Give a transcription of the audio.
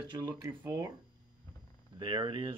That you're looking for. There it is.